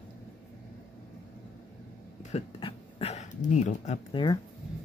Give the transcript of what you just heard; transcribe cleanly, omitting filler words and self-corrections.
Put that needle up there.